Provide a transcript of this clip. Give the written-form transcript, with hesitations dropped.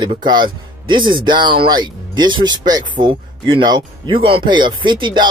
Because this is downright disrespectful. You know, you're going to pay a $50